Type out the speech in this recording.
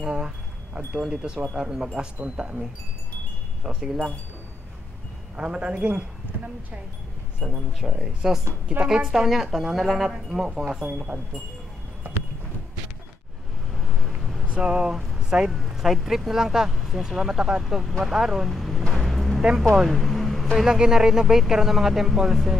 Nga adtoon dito sa Wat Arun, mag-Aston ta mi. So sige lang. Ah, mata niging Namchay. Sa Namchay. So kita kits taon niya, tanaw na lang nat mo kung asa mi makadto. So side trip na lang ta since wala mata kadto Wat Arun temple. So ilang gina-renovate karon ng mga temples.